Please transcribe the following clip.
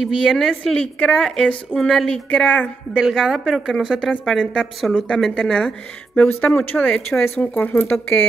Si bien es licra, es una licra delgada, pero que no se transparenta absolutamente nada. Me gusta mucho, de hecho es un conjunto que